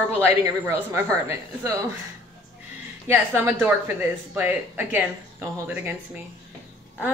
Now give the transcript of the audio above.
Lighting everywhere else in my apartment. So yes, I'm a dork for this, but again, don't hold it against me.